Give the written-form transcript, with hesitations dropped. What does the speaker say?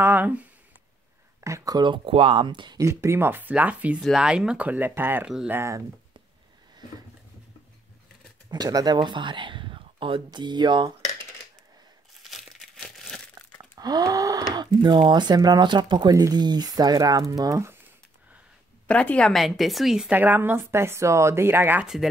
Eccolo qua, il primo fluffy slime con le perle. Ce la devo fare. Oddio. Oh, no, sembrano troppo quelli di Instagram. Praticamente su Instagram spesso dei ragazzi, delle